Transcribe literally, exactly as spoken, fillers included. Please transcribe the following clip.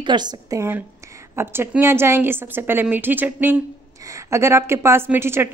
कर सकते हैं। अब चटनियाँ जाएंगी। सबसे पहले मीठी चटनी। अगर आपके पास मीठी चटनी।